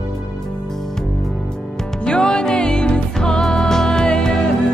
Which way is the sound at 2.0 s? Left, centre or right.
Centre.